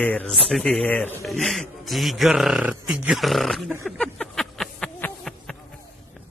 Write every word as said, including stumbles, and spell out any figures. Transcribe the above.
Зверь, тигр, тигр.